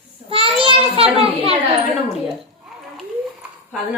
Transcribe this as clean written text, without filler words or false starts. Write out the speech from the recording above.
பண்ண முடியாது.